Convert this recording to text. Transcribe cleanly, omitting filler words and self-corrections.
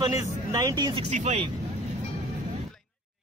One is 1965.